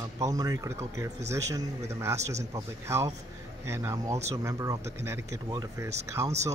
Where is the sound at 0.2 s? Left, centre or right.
Centre.